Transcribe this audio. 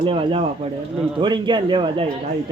લેવા જવા પડે, એટલે ઈ દોડીને ક્યાં લેવા જાય આવી.